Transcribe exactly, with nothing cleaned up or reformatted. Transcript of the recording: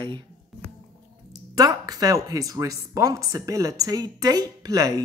Duck felt his responsibility deeply.